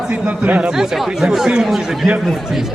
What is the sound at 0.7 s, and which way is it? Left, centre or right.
Speech, centre.